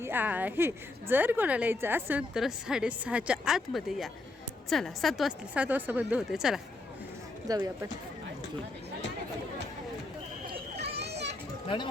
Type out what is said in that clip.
आहे. जर कोणाला यायचं असेल तर 6:30च्या आतमध्ये या. चला, 7 वाजता, 7 वाजता बंद होते. चला, जाऊया आपण.